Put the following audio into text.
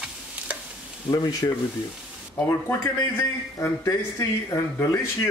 Let me share with you our quick and easy and tasty and delicious.